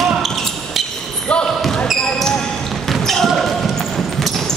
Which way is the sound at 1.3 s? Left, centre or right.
Left.